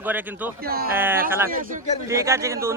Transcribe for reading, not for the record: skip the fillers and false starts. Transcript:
করে কিন্তু খেলা ঠিক আছে কিন্তু।